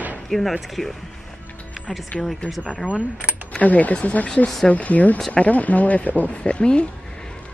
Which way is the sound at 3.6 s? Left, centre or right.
Left.